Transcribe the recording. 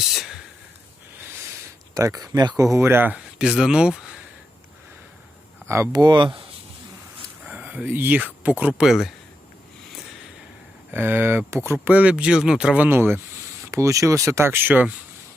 Так, м'яко говоря, пізданув, або їх покропили. Покропили бджіл, ну, траванули. Получилося так, що